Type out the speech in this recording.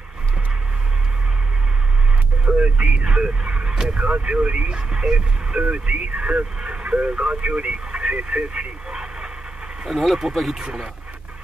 FE10, Grazioli, FE10, Grazioli, c'est celle-ci. Ah non, la propague est toujours là.